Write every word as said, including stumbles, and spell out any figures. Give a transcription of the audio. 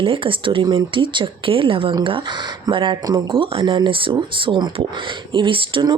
ಕಸ್ತೂರಿ ಮೆಂತಿ, ಚಕ್ಕೆ, ಲವಂಗ, ಮರಾಠ ಮೊಗ್ಗು, ಅನಾನಸು, ಸೋಂಪು ಇವಿಷ್ಟನ್ನು.